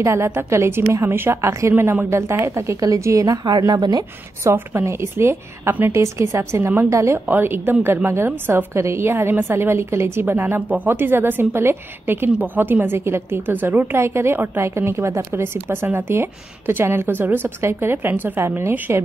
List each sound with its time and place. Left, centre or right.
0.0 s a woman's voice: right
1.8 s a woman's voice: right
2.8 s a woman's voice: right
4.5 s a woman's voice: right
5.9 s a woman's voice: right
6.9 s speech: right
7.2 s a woman's voice: right
8.7 s a woman's voice: right
13.9 s a woman's voice: right
18.9 s a woman's voice: right